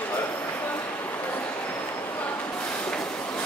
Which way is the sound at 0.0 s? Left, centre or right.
Left.